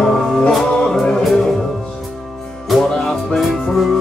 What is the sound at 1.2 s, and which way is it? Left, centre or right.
Music, centre.